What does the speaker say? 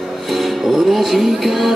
同じ。